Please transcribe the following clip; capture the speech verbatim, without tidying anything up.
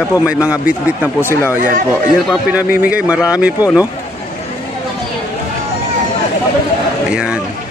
Po, may mga bit-bit na po sila. Ayan po. Yan po ang pinamimigay. Marami po, no? Ayan.